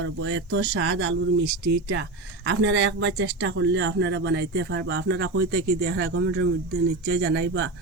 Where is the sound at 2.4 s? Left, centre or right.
Right.